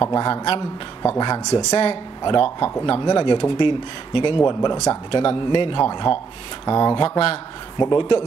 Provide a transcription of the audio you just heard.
Hoặc là hàng ăn, hoặc là hàng sửa xe. Ở đó họ cũng nắm rất là nhiều thông tin những cái nguồn bất động sản để chúng ta nên hỏi họ. Hoặc là một đối tượng.